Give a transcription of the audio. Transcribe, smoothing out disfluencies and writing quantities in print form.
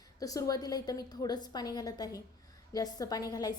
तर सुरुवातीला इथं मी थोडंच पाणी घालत आहे, जास्त पाणी घालायचं.